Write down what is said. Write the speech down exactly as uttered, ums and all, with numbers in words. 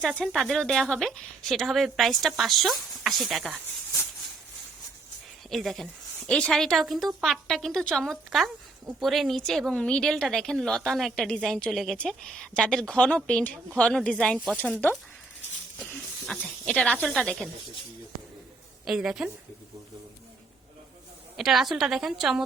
চাচ্ছেন তাদেরও দেয়া হবে। সেটা হবে প্রাইসটা পাঁচশো আশি টাকা। এই দেখেন, এই শাড়িটাও কিন্তু পাটটা কিন্তু চমৎকার, উপরে নিচে এবং মিডলটা দেখেন লতানো একটা ডিজাইন চলে গেছে। যাদের ঘন প্রিন্ট, ঘন ডিজাইন পছন্দ। আচ্ছা, এটার আঁচলটা দেখেন, এই দেখেন, এটার আঁচলটা দেখেন চমৎকার।